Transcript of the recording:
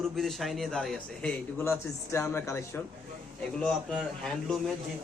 মুরব্বীদের শাড়ি নিয়ে দাঁড়িয়ে আছে। হ্যাঁ, এগুলো হচ্ছে স্ট্যান্ডার্ড কালেকশন। এগুলো আপনার হ্যান্ডলুমের যে।